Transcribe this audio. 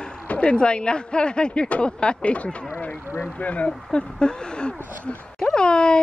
Finn's like, not on your life. All right, bring Finn up. Come on.